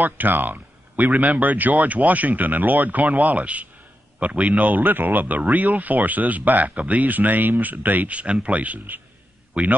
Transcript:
Yorktown. We remember George Washington and Lord Cornwallis. But we know little of the real forces back of these names, dates, and places. We know